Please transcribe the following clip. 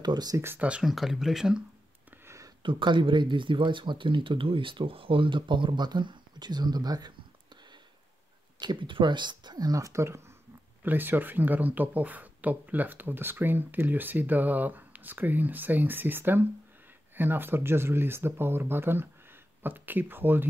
6 touchscreen calibration. To calibrate this device, what you need to do is to hold the power button, which is on the back, keep it pressed, and after place your finger on top of top left of the screen till you see the screen saying system, and after just release the power button, but keep holding.